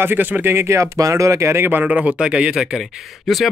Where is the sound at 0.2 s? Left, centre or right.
Right.